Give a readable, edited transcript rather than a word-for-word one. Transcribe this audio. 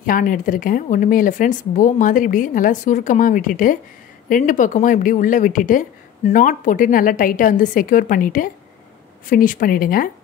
யான் எடுத்திருக்கேன். ஒன்றுமே இல்லை ஃப்ரெண்ட்ஸ், போ மாதிரி இப்படி நல்லா சுருக்கமாக விட்டுட்டு ரெண்டு பக்கமும் இப்படி உள்ளே விட்டுட்டு நாட் போட்டு நல்லா டைட்டாக வந்து செக்யூர் பண்ணிவிட்டு ஃபினிஷ் பண்ணிவிடுங்க.